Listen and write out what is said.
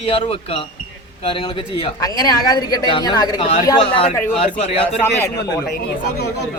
PR വെക്കുക, കാര്യങ്ങളൊക്കെ ചെയ്യാം. അങ്ങനെ ആകാതിരിക്കട്ടെ എന്ന് ഞാൻ ആഗ്രഹിക്കുന്നു. PR ഇല്ലാതെ കഴിവുണ്ട്. ആർക്കും അറിയാത്തൊരു കേസൊന്നുമല്ലല്ലോ. സമയമായിട്ട് പോട്ടെ, ഇനി സമയം.